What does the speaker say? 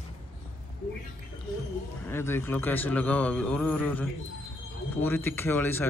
ये देख लो कैसे लगा हुआ अभी। और पूरी तिखे वाली साइड।